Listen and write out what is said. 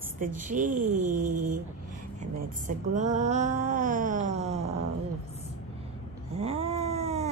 The G. And that's the gloves. Ah.